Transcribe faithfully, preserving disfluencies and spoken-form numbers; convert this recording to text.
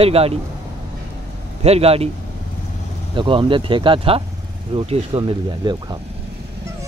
फिर गाड़ी, फिर गाड़ी। देखो हमने फेंका था, रोटी इसको मिल गया, ले खाओ।